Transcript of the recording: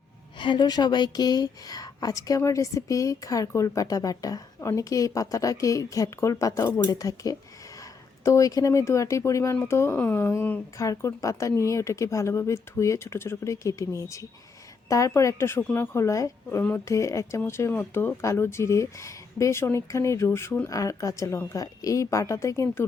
Hello সবাইকে, আজকে আমার রেসিপি খারকোল পাতা বাটা। অনেকে এই পাতাটাকে ঘ্যাটকোল পাতাও বলে থাকে। তো এখানে আমি দুয়াটি পরিমাণ মতো খারকোল পাতা নিয়ে ওটাকে ভালোভাবে ধুয়ে ছোটো ছোটো করে কেটে নিয়েছি। তারপর একটা শুকনো খোলায় ওর মধ্যে এক চামচের মতো কালো জিরে, বেশ অনেকখানি রসুন আর কাঁচা লঙ্কা। এই বাটাতে কিন্তু